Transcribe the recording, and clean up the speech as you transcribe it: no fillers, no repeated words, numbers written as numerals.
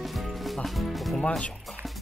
あ、ここマンションか。